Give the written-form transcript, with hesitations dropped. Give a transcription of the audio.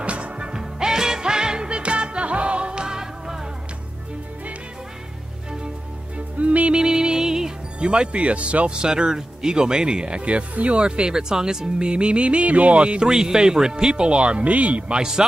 In his hands, he's got the whole wide world. Me, me, me, me, me. You might be a self-centered egomaniac if your favorite song is me, me, me, me, me, Your three favorite people are me, myself.